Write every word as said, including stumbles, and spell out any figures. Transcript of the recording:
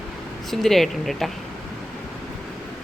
സുന്ദരിയായിട്ടുണ്ട് കേട്ടോ.